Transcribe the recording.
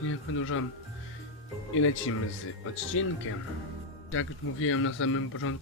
Nie przedłużam i lecimy z odcinkiem. Jak już mówiłem na samym początku.